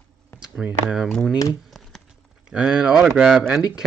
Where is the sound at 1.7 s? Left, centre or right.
Centre.